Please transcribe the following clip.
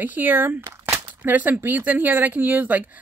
Here, there's some beads in here that I can use, like